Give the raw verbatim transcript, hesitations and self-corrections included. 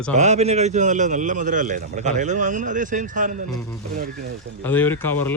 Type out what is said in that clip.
ആ, പിന്നെ കഴിച്ചത് നല്ല നല്ല മധുരമല്ലേ? നമ്മുടെ കടയിൽ വാങ്ങുന്ന അതേ സെയിം സാധനം തന്നെ. അത് മേടിക്കുന്ന സംഭവം. അതേ ഒരു കവറിൽ.